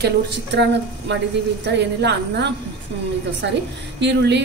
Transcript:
ಕೆಲವ್ರು ಚಿತ್ರಾನ್ನ ಮಾಡಿದ್ದೀವಿ ಈ ಥರ ಏನಿಲ್ಲ, ಅನ್ನ ಇದು ಸಾರಿ ಈರುಳ್ಳಿ.